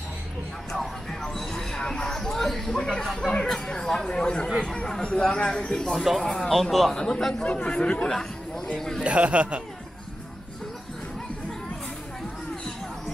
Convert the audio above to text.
本当？本当だ。あのタンクトップずるくない？